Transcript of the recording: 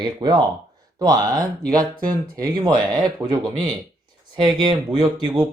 되겠고요. 또한 이 같은 대규모의 보조금이 세계무역기구